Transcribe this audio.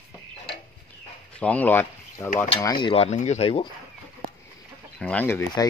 สองหลอด แต่หลอดข้างหลังอีกหลอดหนึ่งอยู่ไสบุ ข้างหลังก็สิใส่